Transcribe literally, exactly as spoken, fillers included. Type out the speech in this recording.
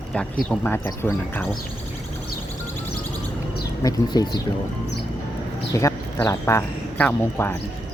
จากที่ผมมาจากส่วนหลังเขา ไม่ถึง สี่สิบ โล โอเคครับ ตลาดปลาเก้าโมงกว่า